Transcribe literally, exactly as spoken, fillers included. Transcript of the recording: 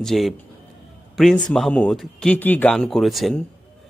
যে প্রিন্স মাহমুদ কি কি গান করেছেন।